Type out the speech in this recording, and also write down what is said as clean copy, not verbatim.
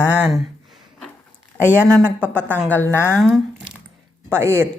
Ayan. Ayan ang nagpapatanggal ng pait.